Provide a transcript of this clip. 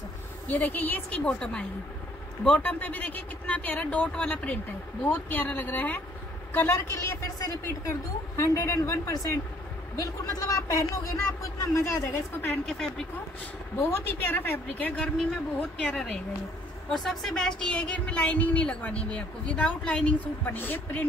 ये देखिए, ये इसकी बॉटम आएगी। बॉटम पे भी देखिए कितना प्यारा डॉट वाला प्रिंट है, बहुत प्यारा लग रहा है। कलर के लिए फिर से रिपीट कर दूं, 101% बिल्कुल, मतलब आप पहनोगे ना आपको इतना मजा आ जाएगा इसको पहन के। फैब्रिक को बहुत ही प्यारा फैब्रिक है, गर्मी में बहुत प्यारा रहेगा ये। और सबसे बेस्ट ये है कि इनमें लाइनिंग नहीं लगवानी है आपको, without lining suit बनेंगे, प्रिंट।